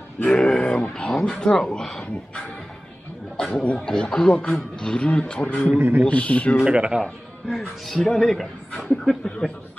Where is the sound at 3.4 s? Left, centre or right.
Centre.